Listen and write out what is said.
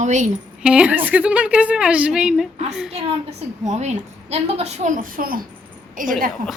ঘুমাবেই না। হ্যাঁ, আজকে তোমার কাছে আসবেই না। আজকে আমার কাছে ঘুমাবেই না। জান বাবা, শোনো শোনো, এই যে দেখো।